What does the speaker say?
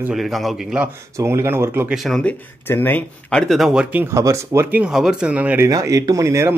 சொல்லியிருக்காங்க, ஓகேங்களா? ஸோ உங்களுக்கான ஒர்க் லொகேஷன் வந்து சென்னை. அடுத்ததான் working hours. Working hours என்னென்னு கேட்டீங்கன்னா 8 மணி நேரம்.